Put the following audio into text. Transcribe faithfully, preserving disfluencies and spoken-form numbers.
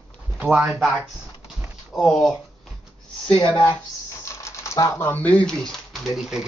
Blind bags or C M F's Batman movies minifigure.